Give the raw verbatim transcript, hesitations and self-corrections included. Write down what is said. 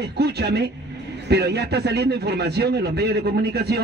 Escúchame, pero ya está saliendo información en los medios de comunicación.